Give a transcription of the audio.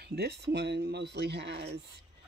This one mostly has